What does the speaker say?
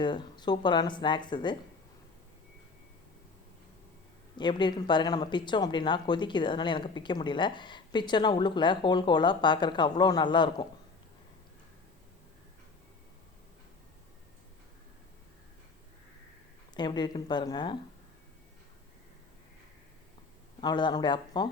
சூப்பரான ஸ்நாக்ஸ் இது. எப்படி இருக்குன்னு பாருங்கள். நம்ம பிச்சோம் அப்படின்னா கொதிக்குது, அதனால் எனக்கு பிக்க முடியல. பிச்சோன்னா உள்ளுக்குள்ளே ஹோல் ஹோலாக பார்க்குறக்கு அவ்வளோ நல்லாயிருக்கும். எப்படி இருக்குன்னு பாருங்கள். அவ்வளோதான் நம்முடைய அப்பம்.